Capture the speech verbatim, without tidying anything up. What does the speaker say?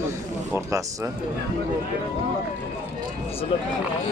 Orqasi.